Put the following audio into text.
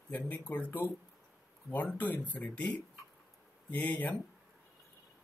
N equal to 1 to infinity an.